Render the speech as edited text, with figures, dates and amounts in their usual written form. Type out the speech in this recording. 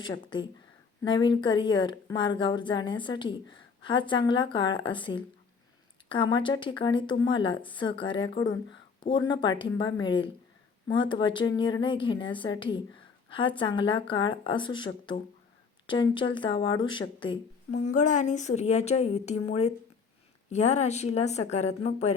शकते. नवीन करिअर मार्गावर जाण्यासाठी हा चांगला काळ असेल. कामाच्या ठिकाणी तुम्हाला सहकाऱ्याकडून पूर्ण पाठिंबा मिळेल. महत्त्वाचे निर्णय घेण्यासाठी हा चांगला काळ असू शकतो. चंचलता वाढू शकते. मंगळ आणि सूर्याच्या युतीमुळे या राशीला सकारात्मक.